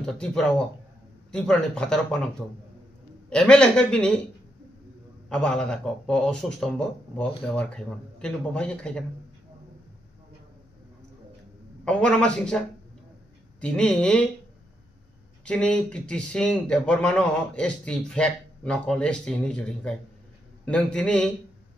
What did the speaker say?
Tripura o, Tripura ni phataro phano wngthung. MLA hwnkhe bini abo alada kok, bo Ashok Stombo bo bebohar khaimano. Kintu bo bahai khe khaikha na. Abo bono ma singsa. Tini chini Kriti Singh Debbarmano ST fake, nokol ST hinwi jodi hwnkhe, nwng tini